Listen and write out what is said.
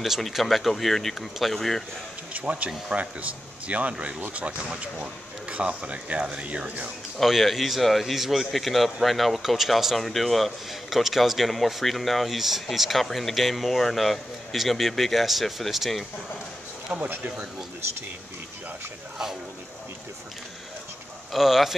This when you come back over here and you can play over here. Just watching practice, Ziondre looks like a much more confident guy than a year ago. Oh yeah, he's really picking up right now with Coach Cal's telling him to do. Coach Cal's giving him more freedom now. He's comprehending the game more, and he's going to be a big asset for this team. How much different will this team be, Josh, and how will it be different than last year? I think.